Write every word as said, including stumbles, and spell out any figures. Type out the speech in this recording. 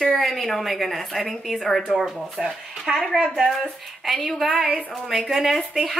I mean, oh my goodness, I think these are adorable. So had to grab those. And you guys, oh my goodness, they have